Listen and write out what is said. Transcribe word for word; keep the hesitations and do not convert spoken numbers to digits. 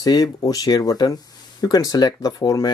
Save or share button. You can select the format.